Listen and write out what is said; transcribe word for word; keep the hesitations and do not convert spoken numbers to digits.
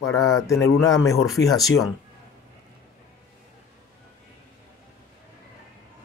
Para tener una mejor fijación.